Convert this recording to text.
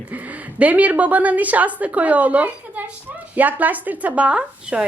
Demir, babana nişasta koy oğlum. Arkadaşlar. Yaklaştır tabağı. Şöyle.